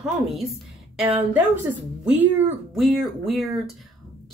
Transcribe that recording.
Homies, and there was this weird, weird, weird